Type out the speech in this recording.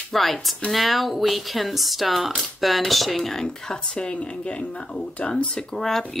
Right, now we can start burnishing and cutting and getting that all done. So grab